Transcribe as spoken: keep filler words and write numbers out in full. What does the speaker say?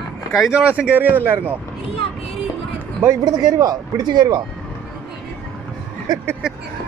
കഴിഞ്ഞ പ്രാവശ്യം കയറിയതല്ലായിരുന്നോ? ഇവിടുന്ന് കയറി വാ, പിടിച്ച് കയറി വാ.